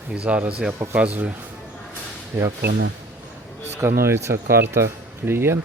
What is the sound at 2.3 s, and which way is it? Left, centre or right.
Speech, right.